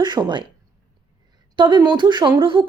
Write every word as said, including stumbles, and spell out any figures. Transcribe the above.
সময়। তবে মধু সংগ্রহ।